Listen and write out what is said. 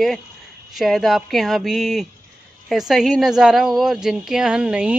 शायद आपके यहाँ भी ऐसा ही नज़ारा हो, और जिनके यहाँ नहीं।